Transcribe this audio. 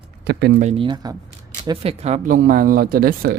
จะเป็นใบนี้นะครับเอฟเฟกครับ ลงมาเราจะได้ search